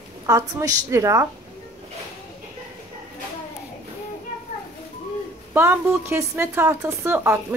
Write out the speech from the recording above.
60 lira. Bambu kesme tahtası 60.